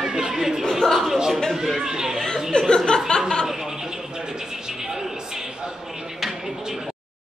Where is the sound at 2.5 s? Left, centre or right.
Left.